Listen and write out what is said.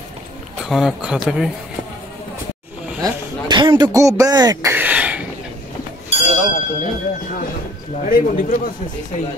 खाना खाते हुए time to go back.